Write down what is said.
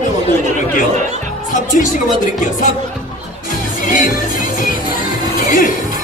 한번 오도록 할게요. 3초의 시간만 드릴게요. 3, 2, 1.